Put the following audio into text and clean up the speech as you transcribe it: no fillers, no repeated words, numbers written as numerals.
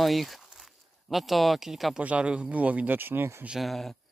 Ich, no to kilka pożarów było widocznych, że